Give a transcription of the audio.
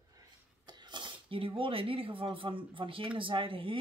Jullie worden in ieder geval van gene zijde.